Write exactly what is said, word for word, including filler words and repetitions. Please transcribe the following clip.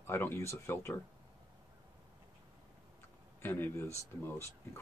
I don't use a filter, and it is the most